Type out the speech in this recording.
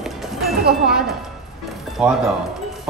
这个花的。花的哦。